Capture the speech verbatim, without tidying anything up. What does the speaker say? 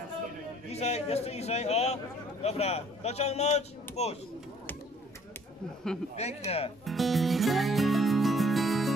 Niżej, jeszcze niżej, o! Dobra, dociągnąć, puść. Pięknie.